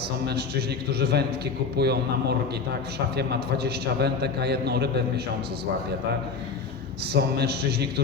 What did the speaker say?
Są mężczyźni, którzy wędki kupują na morgi, tak? W szafie ma 20 wędek, a jedną rybę w miesiącu złapie, tak? Są mężczyźni, którzy